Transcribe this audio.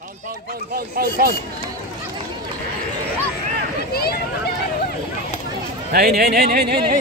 Foul, foul, foul, foul, foul. Nah, ini, ini, ini.